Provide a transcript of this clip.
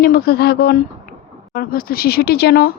মুক্ত থাকুন। গর্ভস্থ শিশুটি যেন।